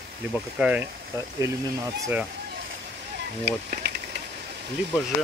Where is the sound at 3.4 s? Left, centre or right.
Right.